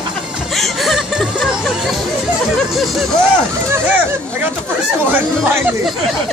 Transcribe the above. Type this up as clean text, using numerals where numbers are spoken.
Ah, there! I got the first one, finally.